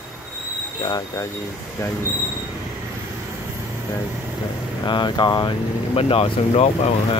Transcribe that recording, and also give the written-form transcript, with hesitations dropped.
Chợ gì? Còn bến đò Sơn Đốt đó mọi ha.